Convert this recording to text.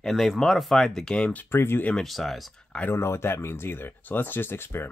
And they've modified the game's preview image size. I don't know what that means either, so let's just experiment.